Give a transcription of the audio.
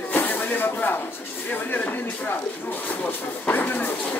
Лево, лево, право. Лево, лево, длинный правый. Ну, вот.